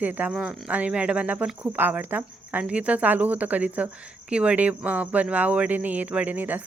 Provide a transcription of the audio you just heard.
येतात मग आणि मॅडमांना पण खूप आवडतात. आणि तिथं चालू होतं कधीचं की वडे बनवा, वडे नाही येत, वडे नाही येत असं.